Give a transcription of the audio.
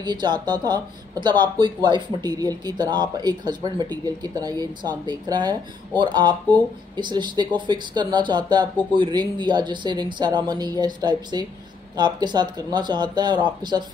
ये चाहता था, मतलब आपको एक वाइफ मटेरियल की तरह, आप एक हस्बैंड मटेरियल की तरह ये इंसान देख रहा है और आपको इस रिश्ते को फिक्स करना चाहता है। आपको कोई रिंग या जैसे रिंग सेरेमनी या इस टाइप से आपके साथ करना चाहता है और आपके साथ।